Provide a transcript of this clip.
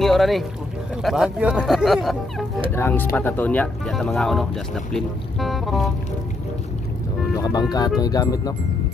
Ora ni. Bagyo. Dira ang spot ato niya, di ta mga ano, das daplin. So do ka bangka atong igamit, no.